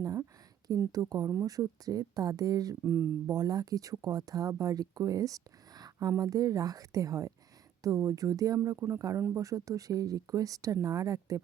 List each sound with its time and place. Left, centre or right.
0.0 s a sound: right
0.9 s speech: right
2.8 s speech: right
3.2 s speech: right
8.5 s speech: right